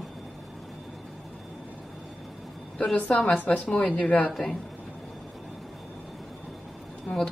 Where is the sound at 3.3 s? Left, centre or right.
Left.